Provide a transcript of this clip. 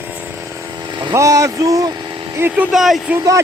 Газу. І туди, і сюди.